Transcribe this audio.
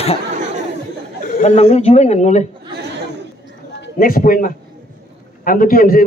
Ban mang lu ju ngan ngole. Next point ma. Am to KMC.